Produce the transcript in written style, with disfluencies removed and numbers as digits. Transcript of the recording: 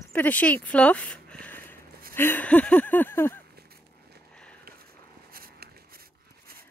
Bit of sheep fluff.